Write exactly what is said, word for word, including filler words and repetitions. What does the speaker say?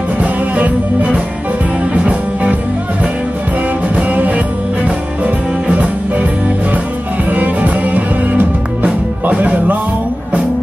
My baby long.